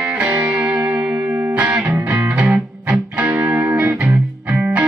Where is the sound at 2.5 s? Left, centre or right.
Centre.